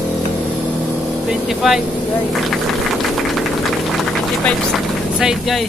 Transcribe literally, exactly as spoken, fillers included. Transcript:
twenty-five guys. twenty-five side guys.